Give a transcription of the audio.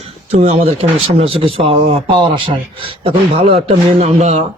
তুমি আমাদের কেমন সামনে আছো কিছু পাওয়ার আশায়। এখন ভালো একটা মেয়ে আমরা।